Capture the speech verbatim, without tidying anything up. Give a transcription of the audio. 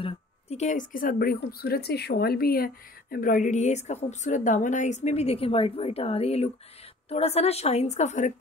ठीक है। इसके साथ बड़ी खूबसूरत सी शॉल भी है एम्ब्रॉयडर्ड। ये इसका खूबसूरत दामन है, इसमें भी देखें वाइट वाइट आ रही है लुक, थोड़ा सा ना शाइन्स का फ़र्क।